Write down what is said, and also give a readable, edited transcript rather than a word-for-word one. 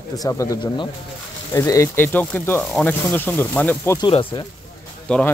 আপনাদের জন্য। এই যে এটাও কিন্তু অনেক সুন্দর সুন্দর, মানে প্রচুর আছে, ধরা হয়।